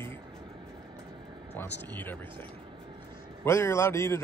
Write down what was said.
Wants to eat everything. Whether you're allowed to eat it